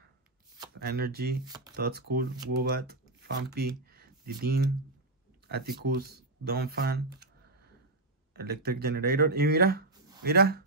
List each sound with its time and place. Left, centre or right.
0.7 s speech: right
8.4 s speech: right